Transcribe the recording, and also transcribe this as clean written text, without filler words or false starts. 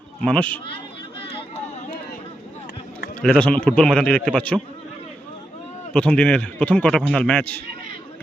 মানুষ। লেদাসন ফুটবল ময়দান থেকে দেখতে পাচ্ছ প্রথম দিনের প্রথম quarter final match.